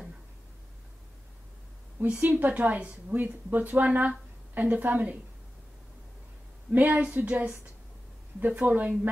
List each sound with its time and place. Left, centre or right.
2.1 s speech: right
6.7 s speech: right